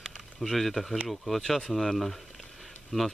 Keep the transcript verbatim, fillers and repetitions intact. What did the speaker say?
Уже где-то хожу около часа, наверное. У нас